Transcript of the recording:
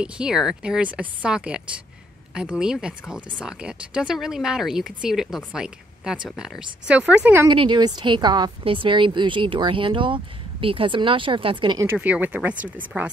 Here, there's a socket. I believe that's called a socket. Doesn't really matter. You can see what it looks like. That's what matters. So first thing I'm going to do is take off this very bougie door handle because I'm not sure if that's going to interfere with the rest of this process.